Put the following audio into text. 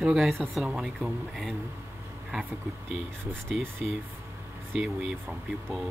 Hello guys, Assalamualaikum and have a good day. So stay safe, stay away from people.